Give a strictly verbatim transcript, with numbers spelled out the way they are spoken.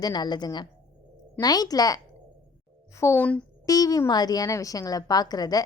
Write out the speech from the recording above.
நல்லதுங்க. நைட்டில் phone, TV மாதிரியான விஷயங்களை பார்க்குறத.